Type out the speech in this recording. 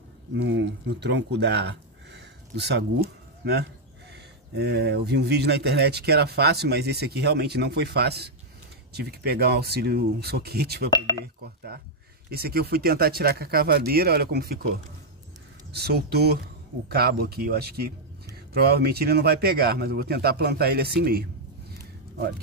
No tronco do sagu, né? Eu vi um vídeo na internet que era fácil, mas esse aqui realmente não foi fácil. Tive que pegar um auxílio, um soquete para poder cortar. Esse aqui eu fui tentar tirar com a cavadeira, olha como ficou. Soltou o cabo aqui, eu acho que provavelmente ele não vai pegar, mas eu vou tentar plantar ele assim mesmo. Olha.